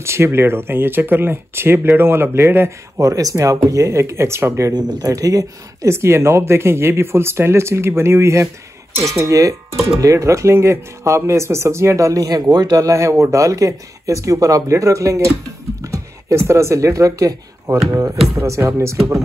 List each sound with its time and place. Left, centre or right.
0.0 s speech: right
3.0 s speech: right
4.7 s speech: right
18.3 s speech: right